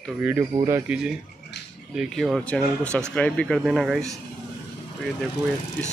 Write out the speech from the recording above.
तो वीडियो पूरा कीजिए, देखिए, और चैनल को सब्सक्राइब भी कर देना गाइस। तो ये देखो, ये इस।